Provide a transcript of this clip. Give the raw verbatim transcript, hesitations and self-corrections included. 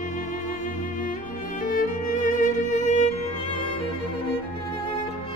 (no speech)